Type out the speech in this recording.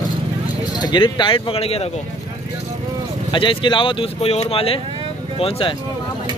Grip tight पकड़ के रखो। अच्छा, इसके अलावा दूसरा कोई और माल है? कौन सा है?